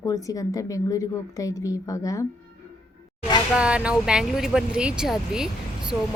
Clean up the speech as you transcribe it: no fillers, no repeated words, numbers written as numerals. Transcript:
ಕೋರ್ಸಿಗಂತ ಬೆಂಗಳೂರಿಗೆ ಹೋಗ್ತಾ ಇದ್ವಿ ಇವಾಗ. ಇವಾಗ ನಾವು ಬ್ಯಾಂಗ್ಳೂರಿಗೆ ಬಂದು ರೀಚ್ ಆದ್ವಿ. ಸೊ.